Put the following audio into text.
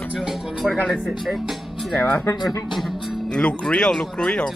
คนกาฬสินธุ์เอ๊ะที่ไหนวะ Look real, look real.